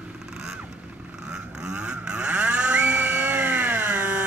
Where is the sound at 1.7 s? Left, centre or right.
Centre.